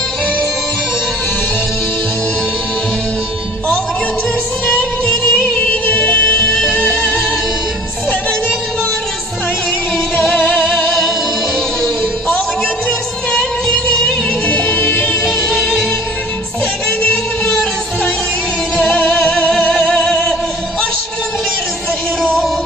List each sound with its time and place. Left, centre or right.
4.6 s music: left
6.7 s music: left
10.3 s music: left
13.8 s music: left
18.8 s music: left